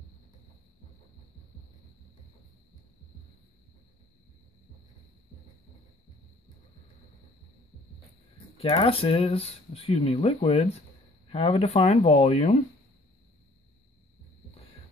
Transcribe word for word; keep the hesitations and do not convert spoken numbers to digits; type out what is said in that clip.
Gases, excuse me, liquids have a defined volume.